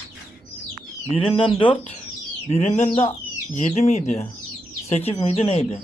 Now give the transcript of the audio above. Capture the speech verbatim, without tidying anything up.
Birinden dört, birinden de yedi miydi? sekiz miydi neydi?